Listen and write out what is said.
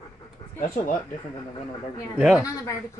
That's a lot different than the one on the barbecue. Yeah. The one on the barbecue.